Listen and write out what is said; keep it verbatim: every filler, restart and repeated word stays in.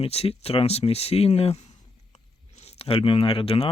Трансмісійне, гальмівна рідина.